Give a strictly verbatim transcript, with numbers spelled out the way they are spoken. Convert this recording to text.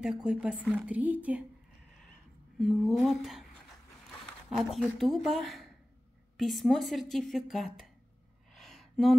Такой, посмотрите. Вот. От Ютуба письмо-сертификат. Но